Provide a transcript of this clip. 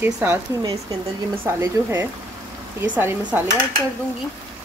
के साथ ही मैं इसके अंदर ये मसाले जो है ये सारे मसाले ऐड कर दूँगी।